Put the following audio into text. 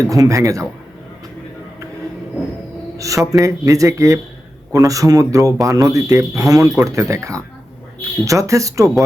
ঘুম ভেঙে যাওয়া। স্বপ্নে নিজেকে কোনো সমুদ্র বা নদীতে ভ্রমণ করতে দেখা। যথেষ্ট।